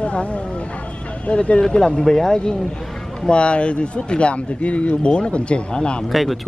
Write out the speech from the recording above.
Đây là cây làm từ bé ấy chứ, mà suốt thì làm từ cái bố nó còn trẻ làm. Cây của chú.